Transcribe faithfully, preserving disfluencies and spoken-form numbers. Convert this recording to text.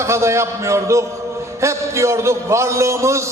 Da yapmıyorduk. Hep diyorduk varlığımız.